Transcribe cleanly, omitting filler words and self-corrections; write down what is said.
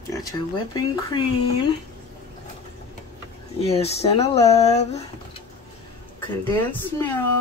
Got your whipping cream, your Cinnalove, condensed milk.